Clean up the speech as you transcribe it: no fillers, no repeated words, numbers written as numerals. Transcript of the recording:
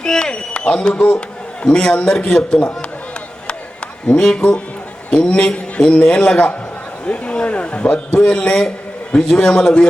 అందుకు మీ అందరికీ చెప్తున్నా, మీకు ఇన్నేళ్ళగా బద్వేల్నే బిజివేముల వీర.